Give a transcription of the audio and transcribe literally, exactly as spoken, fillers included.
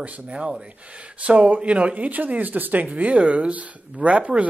Personality. So, you know, each of these distinct views represents